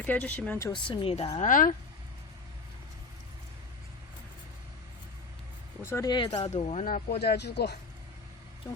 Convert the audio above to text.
이렇게 해주시면 좋습니다. 모서리에다도 하나 꽂아주고 좀.